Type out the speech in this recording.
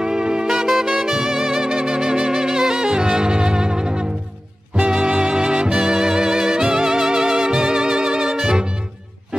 (no speech)